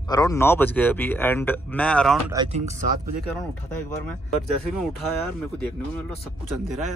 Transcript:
Around 9 बज गए अभी एंड मैं around I think 7 बजे के अराउंड उठा था एक बार मैं। और जैसे ही मैं उठा यार, मेरे को देखने को मिल रहा सब कुछ अंधेरा है।